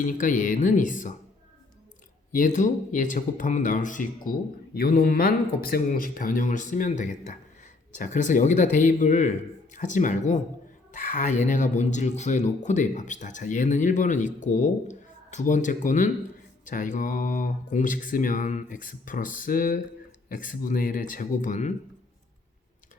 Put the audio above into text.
니까 얘는 있어. 얘도 얘 제곱하면 나올 수 있고 요 놈만 곱셈 공식 변형을 쓰면 되겠다. 자, 그래서 여기다 대입을 하지 말고 다 얘네가 뭔지를 구해 놓고 대입합시다. 자, 얘는 1번은 있고 두 번째 거는 자, 이거 공식 쓰면 x 플러스 x분의 1의 제곱은